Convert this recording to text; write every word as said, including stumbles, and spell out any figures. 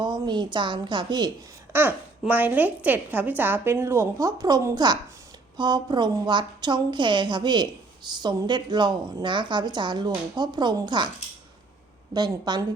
มีจานค่ะพี่อ่ะหมายเลขเจ็ดค่ะพี่จ๋าเป็นหลวงพ่อพรหมค่ะ พ่อพรหมวัดช่องแคค่ะพี่ สมเด็จหล่อนะคะพี่จ๋าหลวงพ่อพรหมค่ะ แบ่งปัน